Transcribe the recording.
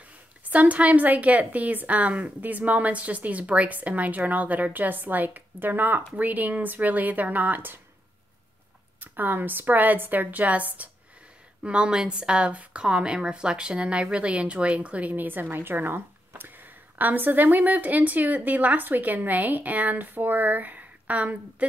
Sometimes I get these moments, just these breaks in my journal that are just like, they're not readings really, they're not spreads, they're just moments of calm and reflection, and I really enjoy including these in my journal. So then we moved into the last week in May, and for this